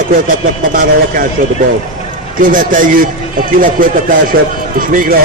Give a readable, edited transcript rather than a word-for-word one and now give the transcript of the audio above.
Kilakoltatnak ma már a lakásodból. Követeljük a kilakoltatások és végre.